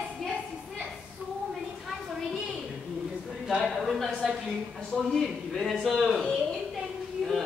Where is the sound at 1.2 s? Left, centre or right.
Right.